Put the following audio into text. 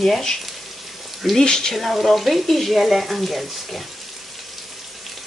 Liść laurowy i ziele angielskie.